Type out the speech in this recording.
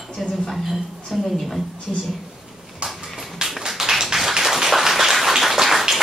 叫做《反核》，送给你们，谢谢。